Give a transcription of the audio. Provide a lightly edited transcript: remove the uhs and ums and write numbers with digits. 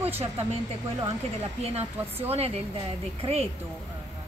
È certamente quello anche della piena attuazione del decreto.